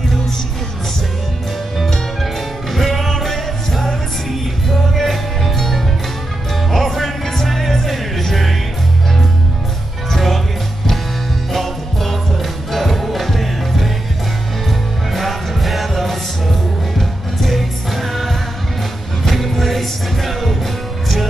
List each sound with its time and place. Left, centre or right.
2.7 s music: centre
10.1 s music: centre
11.5 s music: centre